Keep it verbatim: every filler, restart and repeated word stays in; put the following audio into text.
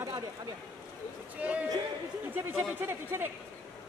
आगे आगे आगे, पीछे पीछे पीछे देख, पीछे देख।